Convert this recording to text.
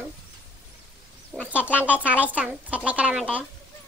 నాకు చెట్లు అంటే చాలా ఇష్టం, చెట్లు ఎక్కడం అంటే.